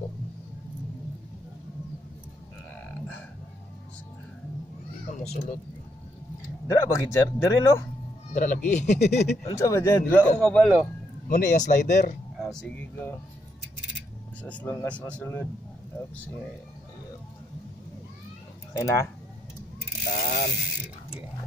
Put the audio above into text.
Di man mosulod. Dira ba gid, sir? Diri no? Dira lagi. Unsa ba dyan? Dira ko kabalo. Muna yung slider. Ah, sige go. As long as masulod. Oops, yeah. Okay na? Tan. Sige.